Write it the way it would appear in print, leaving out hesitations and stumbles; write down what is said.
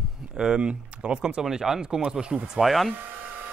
Darauf kommt es aber nicht an. Gucken wir uns mal Stufe 2 an.